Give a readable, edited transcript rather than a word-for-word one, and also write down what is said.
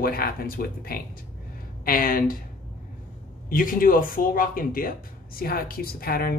What happens with the paint. And you can do a full rock and dip. See how it keeps the pattern?